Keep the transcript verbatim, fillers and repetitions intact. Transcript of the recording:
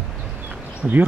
Верх.